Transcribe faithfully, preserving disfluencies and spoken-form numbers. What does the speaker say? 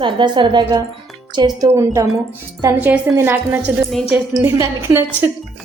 సరదా సరదాగా చేస్తూ ఉంటాము. తను చేస్తుంది నాకు నచ్చదు, నేను చేస్తుంది దానికి నచ్చదు.